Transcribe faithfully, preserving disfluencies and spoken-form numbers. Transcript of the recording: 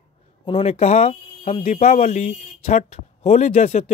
उन्होंने कहा, हम दीपावली, छठ, होली जैसे।